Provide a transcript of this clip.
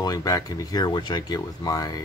Going back into here, which I get with my